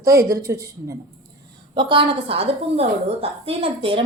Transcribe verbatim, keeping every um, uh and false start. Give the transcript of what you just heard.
ఎదురుచూచుచుండెను. ఒకానొక సాధుపుంగవుడు తప్తీ నది తీరం.